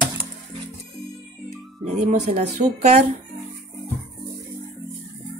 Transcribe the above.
Añadimos el azúcar.